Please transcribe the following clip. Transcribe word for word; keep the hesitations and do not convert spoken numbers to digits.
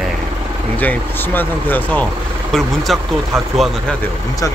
굉장히 심한 상태여서, 그리고 문짝도 다 교환을 해야 돼요. 문짝.